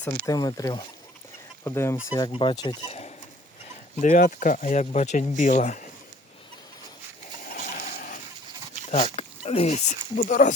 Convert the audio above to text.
Сантиметрів. Подивимося, як бачить дев'ятка, а як бачить біла. Так, дивіться, буду раз.